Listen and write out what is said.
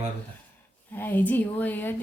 હા, એ જી હોય.